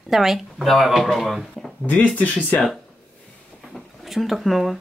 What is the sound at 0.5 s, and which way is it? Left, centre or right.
Speech, centre.